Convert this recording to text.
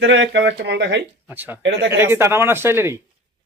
একটা মাল দেখাই। আচ্ছা, এটা দেখাই। এটা কি তানাবানা স্টাইলেরই?